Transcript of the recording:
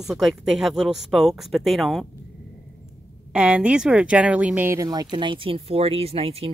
Look like they have little spokes, but they don't. And these were generally made in like the 1940s, 1950s.